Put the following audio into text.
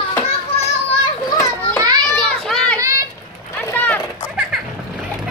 Andar!